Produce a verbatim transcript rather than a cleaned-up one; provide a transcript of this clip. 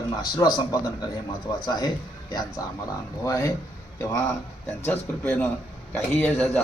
आशीर्वाद संपादन करणे हे महत्त्वाचं आहे. त्यांचा आम्हाला अनुभव आहे. तेव्हा त्यांच्याच कृपेनं काही.